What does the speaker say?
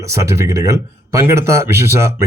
സർട്ടിഫിക്കറ്റുകൾ പങ്കെടുത്ത വിശിഷ്ട.